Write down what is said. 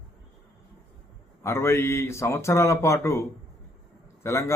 60 సంవత్సరాల పాటు తెలంగాణ.